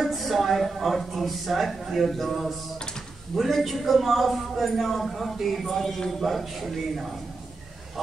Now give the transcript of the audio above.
Sahib, Aarti Sahib ki ardas. भूले चुक माफ करना, घाटे वाधे बख्श लेना।